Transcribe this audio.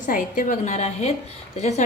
साहित्य बघणार आहेत. त्याच्यासाठी.